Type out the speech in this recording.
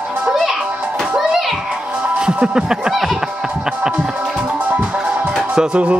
さあ、そろそろ。